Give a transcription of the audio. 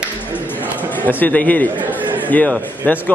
That's it, they hit it. Yeah, let's go.